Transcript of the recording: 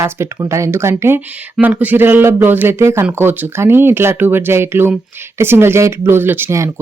రాసి పెట్టుకుంటాను. ఎందుకంటే మనకు చీరలలో బ్లౌజులు అయితే కనుక్కోవచ్చు, కానీ ఇట్లా టూ బెడ్ జాకెట్లు అంటే సింగిల్ జాకెట్ బ్లౌజులు వచ్చినాయి అనుకో.